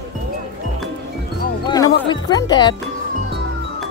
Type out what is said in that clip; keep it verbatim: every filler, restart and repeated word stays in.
Oh, wow. Gonna walk with Granddad.